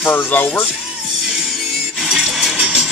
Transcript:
Over.